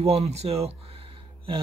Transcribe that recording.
One, so.